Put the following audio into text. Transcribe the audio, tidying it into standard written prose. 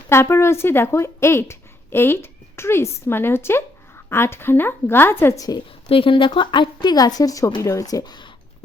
তারপর রয়েছে দেখো 8 ট্রিস, মানে হচ্ছে 8খানা গাছ আছে। তো এখানে দেখো 8টি গাছের ছবি রয়েছে।